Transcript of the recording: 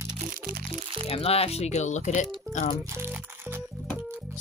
I'm not actually gonna look at it.